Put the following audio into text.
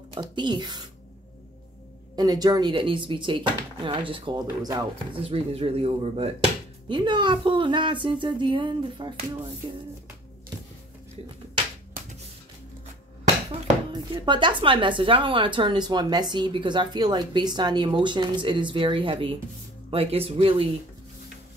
A thief and a journey that needs to be taken. You know, I just called those out. This reading is really over, but you know I pull nonsense at the end if I feel like it. If I feel like it. But that's my message. I don't want to turn this one messy because I feel like based on the emotions, it is very heavy. Like, it's really